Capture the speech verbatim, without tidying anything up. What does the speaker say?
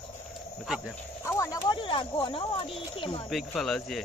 Let me take them. I wonder what do that go now or the Two big fellas, yeah.